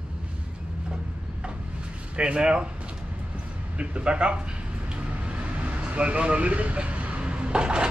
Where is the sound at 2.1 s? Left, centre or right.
Right.